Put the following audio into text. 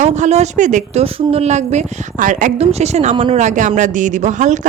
ভালো আসবে, দেখতেও সুন্দর লাগবে। আর একদম শেষে নামানোর আগে আমরা দিয়ে দিব হালকা।